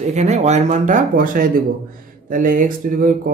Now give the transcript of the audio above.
এখানে ওয়াই এর মানটা বসায় দেব। তাহলে x to the power.